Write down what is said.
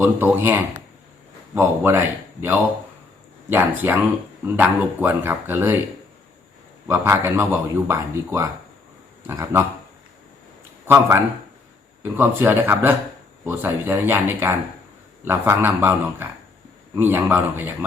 นตกแห้ง บอกบ่ได้เดี๋ยว ย่านเสียงดังรบกวนครับ ก็เลย ว่าพากันมาเว้าอยู่บ้านดีกว่า นะครับเนาะ ความฝัน เป็นความเชื่อนะครับเด้อโปรดใส่วิจารณญาณในการ รับฟังนำเบาหนองกะ มีหยังเบาหนองกะอยากมา